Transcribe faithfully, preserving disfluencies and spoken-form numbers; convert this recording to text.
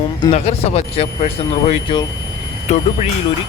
നഗരസഭ ചെയർപേഴ്സൺ നിർവഹിച്ചു. തൊടുപുഴയിൽ ഒരു.